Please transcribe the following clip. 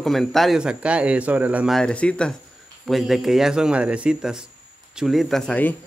Comentarios acá sobre las madrecitas, pues de que ya son madrecitas chulitas ahí.